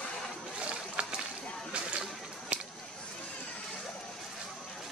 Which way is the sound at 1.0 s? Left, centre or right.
Right.